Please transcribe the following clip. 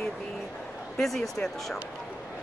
The busiest day at the show.